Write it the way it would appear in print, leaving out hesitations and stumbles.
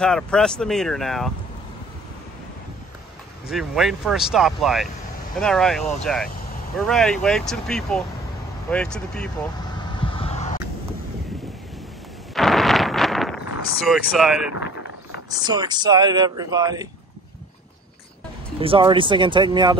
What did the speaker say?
How to press the meter now. He's even waiting for a stoplight. Isn't that right, little Jack? We're ready. Wave to the people. Wave to the people. So excited. So excited, everybody. He's already singing Take Me Out.